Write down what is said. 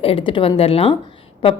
எடுத்துகிட்டு வந்துடலாம். இப்போ